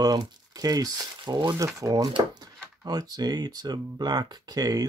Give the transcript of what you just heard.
Case for the phone. I would say it's a black case.